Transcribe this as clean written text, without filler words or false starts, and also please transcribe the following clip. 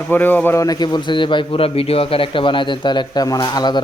তারপরেও আবার অনেকে বলছে যে ভাই পুরো ভিডিও আকার একটা বানায় দেন, তাহলে একটা মানে আলাদা।